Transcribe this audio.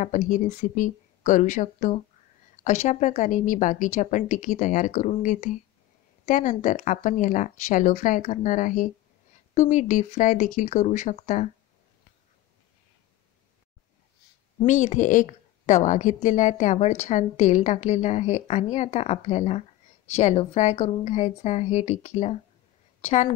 आपण ही रेसिपी करू शकतो. अशा प्रकारे मी बाकीच्या पण टिक्की तयार करून घेते. त्यानंतर आपण याला शॅलो फ्राय करणार आहे. तुम्ही डीप फ्राय देखील करू शकता. मी इथे एक तवा घेतलेला आहे, त्यावर छान तेल टाकलेलं आहे आणि आता आपल्याला शॅलो फ्राय करून घ्यायचं आहे टिक्कीला. छान.